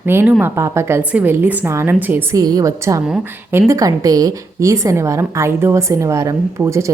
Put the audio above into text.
నేను మా పాప కలిసి వెళ్ళి స్నానం చేసి వచ్చాము. ఎందుకంటే ఈ శనివారం 5వ శనివారం పూజ.